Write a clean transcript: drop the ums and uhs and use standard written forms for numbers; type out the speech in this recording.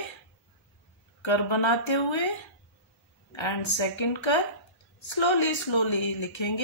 Curve बनाते हुए and second curve slowly slowly लिखेंगे।